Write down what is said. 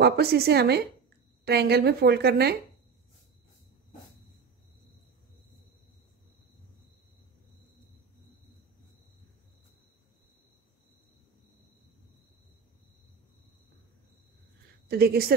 वापस इसे हमें ट्रायंगल में फोल्ड करना है। तो देखिए इस